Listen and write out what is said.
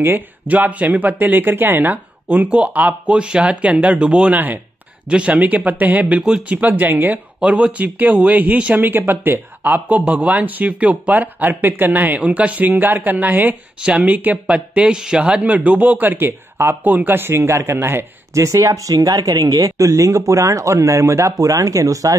जो आप शमी पत्ते लेकर के आए ना, उनको आपको शहद के अंदर डुबोना है। जो शमी के पत्ते हैं बिल्कुल चिपक जाएंगे और वो चिपके हुए ही शमी के पत्ते आपको भगवान शिव के ऊपर अर्पित करना है, उनका श्रृंगार करना है। शमी के पत्ते शहद में डुबो करके आपको उनका श्रृंगार करना है। जैसे ही आप श्रृंगार करेंगे तो लिंग पुराण और नर्मदा पुराण के अनुसार।